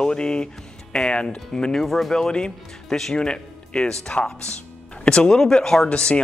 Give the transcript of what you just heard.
And maneuverability, this unit is tops. It's a little bit hard to see.